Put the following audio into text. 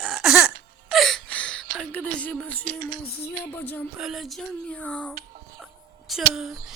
Arkadaşlar, ben Süleymansız ne yapacağım? Öleceğim ya. Çağ.